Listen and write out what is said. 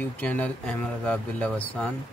YouTube channel Ahmed Raza Abdullah Wassan.